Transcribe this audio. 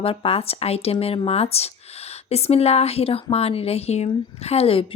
আবার 5 আইটেমের মাছ। বিসমিল্লাহির রহমানির রহিম। হ্যালো।